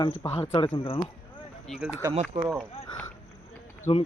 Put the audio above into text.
आणखी पहाड चढायचं मित्रांनो. ई गलती तम मत करो. झूम.